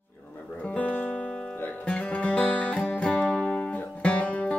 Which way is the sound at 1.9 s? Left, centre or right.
Left.